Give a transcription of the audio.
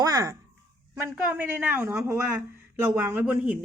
อ่ะ มันก็ไม่ได้เน่าเนาะเพราะว่าเราวางไว้บนหิน